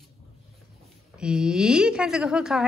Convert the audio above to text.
咦，看这个贺卡。